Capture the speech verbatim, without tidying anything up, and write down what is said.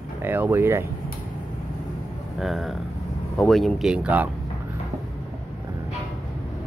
Đây ô bi ở đây, à, ô bi nhung chuyền còn. À.